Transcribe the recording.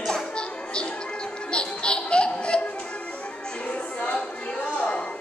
You're so cute.